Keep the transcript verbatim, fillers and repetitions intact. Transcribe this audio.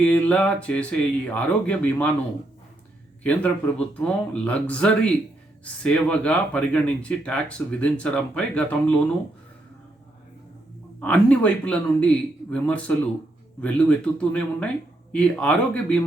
ఇలా చేసే ఈ ఆరోగ్య బీమాను కేంద్ర ప్రభుత్వం లగ్జరీ సేవగా పరిగణించి ట్యాక్స్ విధించడంపై గతంలోనూ అన్ని వైపుల నుండి విమర్శలు వెల్లువెత్తుతూనే ఉన్నాయి. ఈ ఆరోగ్య బీమా.